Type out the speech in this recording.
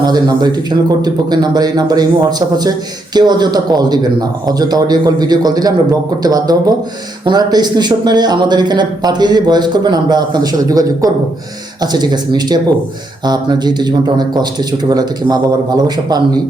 আমাদের number, YouTube channel কর্তৃপক্ষের number, এই নাম্বারে ইমো হোয়াটসঅ্যাপ আছে। কেউ অযথা কল দিবেন না, অযথা audio call video call দিলে আমরা ব্লক করতে বাধ্য হবো। ওনার একটা স্ক্রিনশট মেরে আমাদের এখানে পাঠিয়ে দিয়ে ভয়েস করবেন, আমরা আপনাদের সাথে যোগাযোগ করব। আচ্ছা ঠিক আছে মিষ্টি আপু, আপনার যেহেতু জীবনটা অনেক কষ্টে, ছোটোবেলা থেকে মা বাবার ভালোবাসা পাননি।